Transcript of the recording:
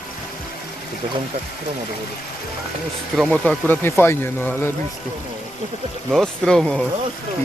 Tylko że on tak stromo do wody. No, stromo to akurat nie fajnie, no ale blisko. No stromo. No stromo.